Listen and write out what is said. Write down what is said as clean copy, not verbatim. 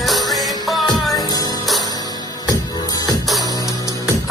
Boy.